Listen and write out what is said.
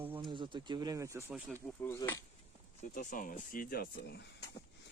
Вони за таке время, чесночні пуфи, вже це те саме, з'їдяться.